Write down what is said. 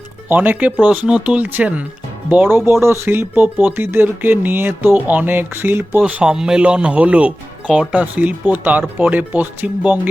অনেকে প্রশ্ন তুলছেন, বড় বড় শিল্পপতিদেরকে নিয়ে তো অনেক শিল্প সম্মেলন হলো, কটা শিল্প তারপরে পশ্চিমবঙ্গে।